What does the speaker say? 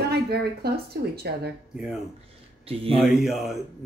Died very close to each other. Yeah. Do you? My